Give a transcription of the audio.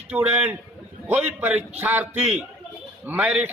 Student, कोई परीक्षार्थी merit.